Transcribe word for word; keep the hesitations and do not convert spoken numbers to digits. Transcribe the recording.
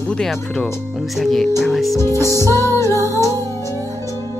무대 앞으로 웅상이 나왔습니다. For so long.